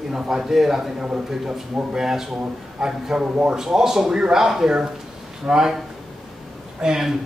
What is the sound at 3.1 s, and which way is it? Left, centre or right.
Speech, right.